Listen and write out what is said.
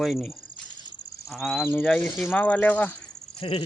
હોય નહીં. હા, અમે જઈએ છીએ માવા લેવા.